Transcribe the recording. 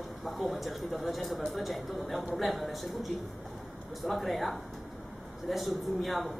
Ma come c'era scritto 300 x 300, non è un problema, è un SVG, questo la crea. Se adesso zoomiamo.